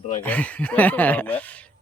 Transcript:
பேச விடாம.